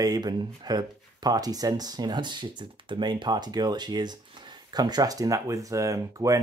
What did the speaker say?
and her party sense, you know, she's the main party girl that she is. Contrasting that with Gwen.